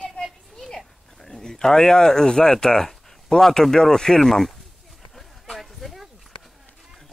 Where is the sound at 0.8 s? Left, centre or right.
Centre.